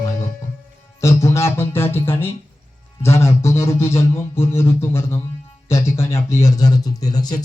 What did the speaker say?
मायबाप. तर पुन्हा आपण त्या ठिकाणी जाणार. पुनरुपी जन्मम पुनरुपी मरणम, त्या ठिकाणी आपली यरझार चुकते. लक्ष.